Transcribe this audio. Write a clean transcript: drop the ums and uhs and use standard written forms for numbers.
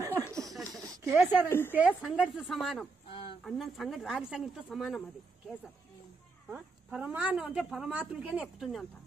కేసర్ అంటే సంగటితో సమానం. అన్నం సంగటి రాగి సంగటితో సమానం అది కేసర్. పరమాన్నం అంటే పరమాత్మకే ఎక్కుతుంది అంట.